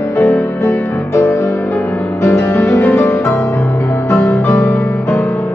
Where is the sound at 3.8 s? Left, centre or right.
Left.